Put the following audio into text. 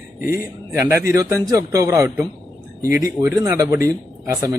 ഈ 2025 ഒക്ടോബർ ആയിട്ടും ED ഒരു നടപടിയും ആ സമയം.